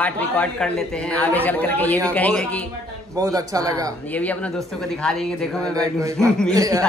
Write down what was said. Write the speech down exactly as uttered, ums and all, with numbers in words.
Record कर लेते हैं, आगे चल करके ये भी कहेंगे कि बहुत अच्छा लगा। ये भी अपने दोस्तों को दिखा देंगे, देखो मैं बैट मिल।